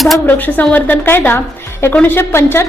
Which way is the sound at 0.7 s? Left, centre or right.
Left.